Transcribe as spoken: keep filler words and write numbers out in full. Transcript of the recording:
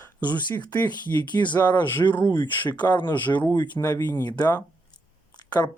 З усіх тих, які зараз жирують, шикарно жирують на війні, да?